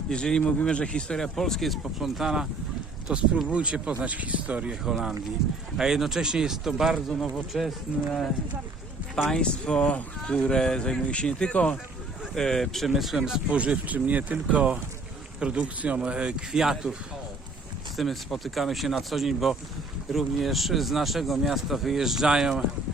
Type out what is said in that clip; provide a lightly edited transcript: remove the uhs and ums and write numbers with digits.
Jeżeli mówimy, że historia Polski jest poplątana, to spróbujcie poznać historię Holandii. A jednocześnie jest to bardzo nowoczesne państwo, które zajmuje się nie tylko przemysłem spożywczym, nie tylko produkcją kwiatów. Z tym spotykamy się na co dzień, bo również z naszego miasta wyjeżdżają.